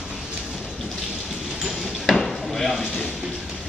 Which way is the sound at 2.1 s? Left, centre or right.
Centre.